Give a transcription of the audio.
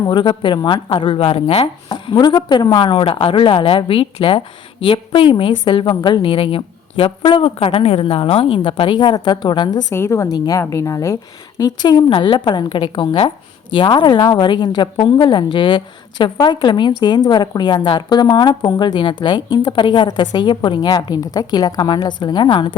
முருகப்பெருமான் அருள்வாருங்க. முருகப்பெருமானோட அருளால் வீட்டில் எப்பயுமே செல்வங்கள் நிறையும். எவ்வளவு கடன் இருந்தாலும் இந்த பரிகாரத்தை தொடர்ந்து செய்து வந்தீங்க அப்படின்னாலே நிச்சயம் நல்ல பலன் கிடைக்குங்க. யாரெல்லாம் வருகின்ற பொங்கல் அன்று செவ்வாய்க்கிழமையும் சேர்ந்து வரக்கூடிய அந்த அற்புதமான பொங்கல் தினத்தில் இந்த பரிகாரத்தை செய்ய போறீங்க அப்படின்றத கீழே கமெண்ட்ல சொல்லுங்கள். நானும்.